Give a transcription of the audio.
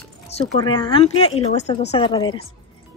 Su correa amplia y luego estas dos agarraderas.